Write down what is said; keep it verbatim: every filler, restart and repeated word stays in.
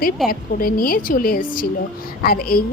Pack করে নিয়ে চলে এসেছিলো। আর এই।